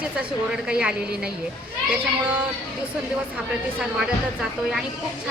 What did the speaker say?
अशी ओरड काही आलेली नाही आहे. त्याच्यामुळं दिवसेंदिवस हा प्रतिसाद वाढतच जातोय आणि खूप छान.